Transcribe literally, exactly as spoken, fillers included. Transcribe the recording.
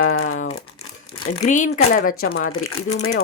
Green colour வச்ச மாதிரி. இதுவுமே.